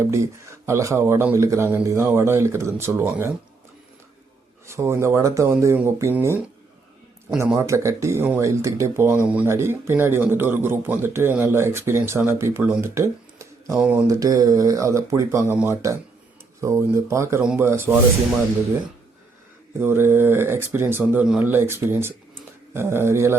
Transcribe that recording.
எப்படி அழகாக வடம் இழுக்கிறாங்கன்னு தான் வடம் இழுக்கிறதுன்னு சொல்லுவாங்க. ஸோ இந்த வடத்தை வந்து இவங்க பின்னி அந்த மாட்டில் கட்டி இவங்க இழுத்துக்கிட்டே போவாங்க முன்னாடி. பின்னாடி வந்துட்டு ஒரு குரூப் வந்துட்டு நல்ல எக்ஸ்பீரியன்ஸான பீப்புள் வந்துட்டு அவங்க வந்துட்டு அதை பிடிப்பாங்க மாட்டை. ஸோ இந்த பார்க்க ரொம்ப சுவாரஸ்யமாக இருந்தது. இது ஒரு எக்ஸ்பீரியன்ஸ் வந்து ஒரு நல்ல எக்ஸ்பீரியன்ஸ் ரியலாக.